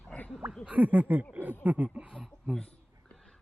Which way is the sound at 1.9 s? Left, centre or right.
Right.